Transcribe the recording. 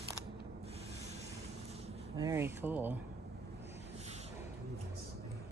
Very cool.